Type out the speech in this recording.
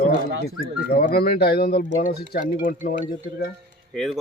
Government 500 bonus ఇచ్చి అన్ని కొంటున్నాం అని చెప్పారుగా. ఏది?